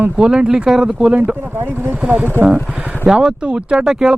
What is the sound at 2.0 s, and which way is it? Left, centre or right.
Speech, right.